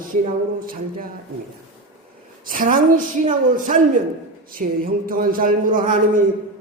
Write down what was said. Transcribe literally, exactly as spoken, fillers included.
신앙으로 살자입니다. 사랑 신앙으로 살면 새 형통한 삶으로 하나님이.